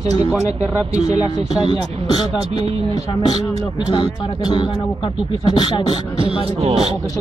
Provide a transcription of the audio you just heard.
Dicen que con este rap te hice la cesárea. Yo también llamé al hospital para que vengan a buscar tu pieza dentaria. Me parece loco que yo